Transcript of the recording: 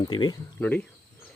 ಅಂತೀವಿ ನೋಡಿ.